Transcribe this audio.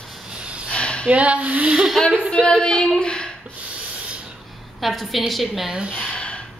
Yeah. I'm swelling. I have to finish it, man.